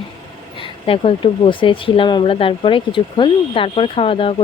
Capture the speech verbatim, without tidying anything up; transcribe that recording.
দেখো একটু বসেছিলাম আমরা, তারপরে কিছুক্ষণ তারপর খাওয়া দাওয়া।